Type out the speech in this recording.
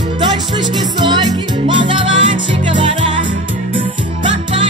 Точь сойки, молдаванчика вора.